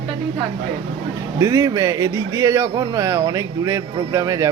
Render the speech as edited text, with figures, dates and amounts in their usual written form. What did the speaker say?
থাকবে। দিদি, এদিক দিয়ে যখন অনেক দূরের প্রোগ্রামে।